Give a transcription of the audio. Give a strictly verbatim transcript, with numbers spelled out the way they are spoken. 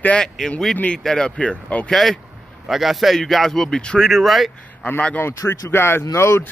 That, and we need that up here, okay? Like I say, you guys will be treated right. I'm not gonna treat you guys no.